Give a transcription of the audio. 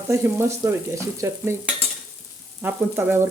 आता ही मस्तपैकी अशी चटणी आपण तव्यावर.